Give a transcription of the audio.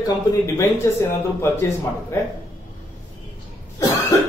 Company debentures ಏನಾದ್ರು purchase ಮಾಡಿದ್ರೆ.